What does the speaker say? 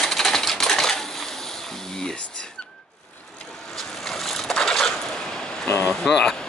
Есть. Ага.